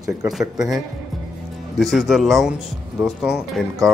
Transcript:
Check कर सकते हैं। This is the lounge दोस्तों, इन।